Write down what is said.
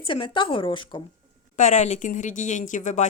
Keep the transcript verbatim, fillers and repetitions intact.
Та горошком. Перелік інгредієнтів ви бачите.